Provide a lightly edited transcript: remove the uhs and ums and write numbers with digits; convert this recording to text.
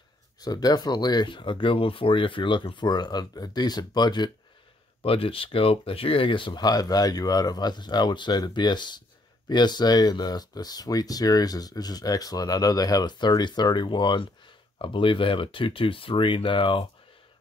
So definitely a good one for you if you're looking for a decent budget scope that you're going to get some high value out of. I would say the BSA and the Sweet series is just excellent. I know they have a 30-31. I believe they have a 223 now.